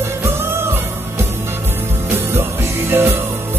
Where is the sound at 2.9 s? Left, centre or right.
Right.